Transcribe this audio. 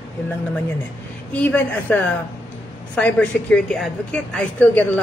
Yun lang naman yun eh. Even as a cybersecurity advocate, I still get a lot.